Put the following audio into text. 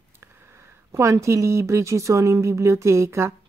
Quanti libri ci sono in biblioteca?